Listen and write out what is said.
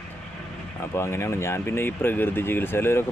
അപ്പോൾ അങ്ങനെയാണ് ഞാൻ പിന്നെ ഈ പ്രകൃതി ചികിത്സയിലൊക്കെ.